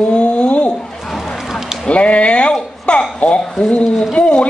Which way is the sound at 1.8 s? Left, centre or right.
Left.